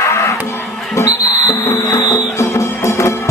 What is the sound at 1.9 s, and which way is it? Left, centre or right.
Music, left.